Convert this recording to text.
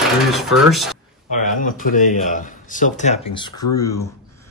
Screws first. All right, I'm gonna put a self-tapping screw.